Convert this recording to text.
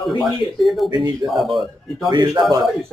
O Vasco teve algum Vinícius Barbosa. Então a questão é só isso.